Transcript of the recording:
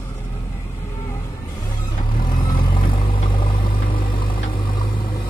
(no speech)